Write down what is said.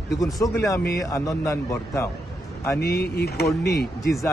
देखून सगळे आमी आनंदान भरता आनी ही गोडणी जी.